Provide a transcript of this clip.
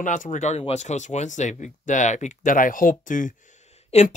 Announcement regarding West Coast Wednesday that I hope to.